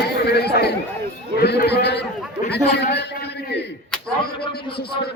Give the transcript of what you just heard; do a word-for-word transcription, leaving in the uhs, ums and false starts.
వేస్తారు. విచ్చు నాయకానికి స్వాగతం. సుస్వాగతం.